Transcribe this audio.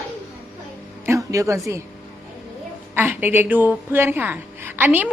เอ้าเดี๋ยวก่อนสิ อ่ะ เด็กๆดูเพื่อนค่ะ อันนี้